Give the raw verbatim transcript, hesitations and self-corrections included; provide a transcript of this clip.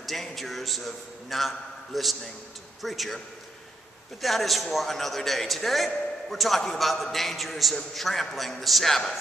Dangers of not listening to the preacher. But that is for another day. Today, we're talking about the dangers of trampling the Sabbath.